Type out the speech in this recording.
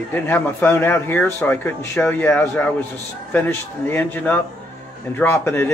Didn't have my phone out here, so I couldn't show you as I was just finishing the engine up and dropping it